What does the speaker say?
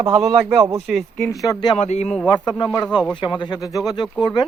ভালো লাগবে অবশ্যই স্ক্রিনশট দিয়ে আমাদের imo WhatsApp number আছে, অবশ্যই আমাদের সাথে যোগাযোগ করবেন।